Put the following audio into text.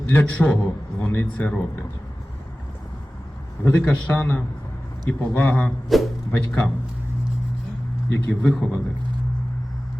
Для чого вони це роблять. Велика шана і повага батькам, які виховали.